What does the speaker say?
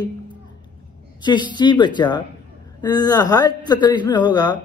चिश्ती बच्चा नहायत तकलीफ में होगा।